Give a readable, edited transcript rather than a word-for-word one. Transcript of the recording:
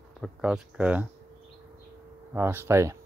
Păcat că asta e.